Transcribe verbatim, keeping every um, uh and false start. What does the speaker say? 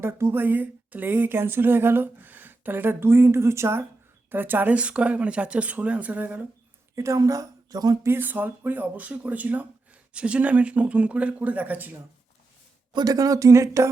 Two by এ, তাহলে এ cancel হয়ে গেল। তাহলে এটা দুই ইন্টু দুই চার, তাহলে চারের স্কোয়ার মানে চার চার ষোলো অ্যান্সার হয়ে গেল। এটা আমরা যখন পেজ সলভ করি অবশ্যই করেছিলাম, সেজন্য আমি এটা নতুন করে করে দেখাচ্ছিলাম। ও দেখে নাও তিনেরটা।